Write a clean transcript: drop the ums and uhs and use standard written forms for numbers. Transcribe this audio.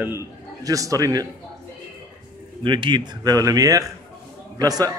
Juste توريني nous guide vers la lumière بلاصة.